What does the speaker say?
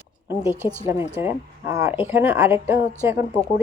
আমি দেখেছিলাম এক জায়গায়। আর এখানে আরেকটা হচ্ছে এখন পুকুর।